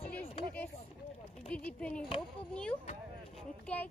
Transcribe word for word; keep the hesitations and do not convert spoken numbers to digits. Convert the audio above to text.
Wat je dus doet is, je doet die bunny hop opnieuw. En kijk.